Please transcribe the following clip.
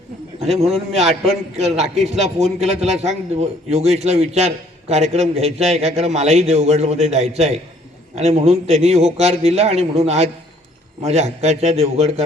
आणि म्हणून मी आठवण राकेशला फोन केला, त्याला सांग, योगेशला विचार, कार्यक्रम घ्यायचा आहे का, कारण मलाही देवगडमध्ये जायचं आहे. आणि म्हणून त्यांनी होकार दिला आणि म्हणून आज माझ्या हक्काच्या देवगडकर.